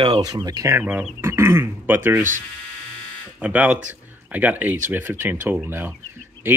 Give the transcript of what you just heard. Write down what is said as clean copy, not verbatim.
From the camera, but there's about, I got 8, so we have 15 total now. 8